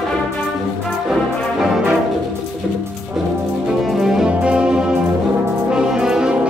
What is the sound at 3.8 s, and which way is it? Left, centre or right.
Music, centre.